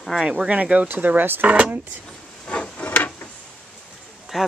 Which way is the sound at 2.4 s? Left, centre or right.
Left.